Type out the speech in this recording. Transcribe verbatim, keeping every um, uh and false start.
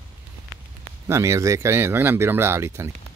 Nem érzékeli, nézd meg, nem bírom leállítani.